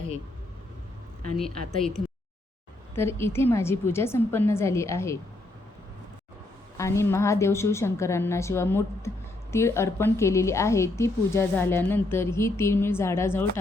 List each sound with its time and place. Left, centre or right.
1.4 s a woman's voice: centre
6.7 s a woman's voice: centre